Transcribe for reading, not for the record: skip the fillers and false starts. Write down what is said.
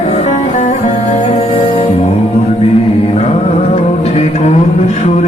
মোর বীণা ওঠে কোন সুরে।